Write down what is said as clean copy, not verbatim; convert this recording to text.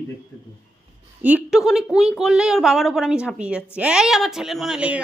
একটুখানি কুই করলেই ওর বাবার ওপর আমি ঝাঁপিয়ে যাচ্ছি। এই আমার ছেলের মনে লেগে।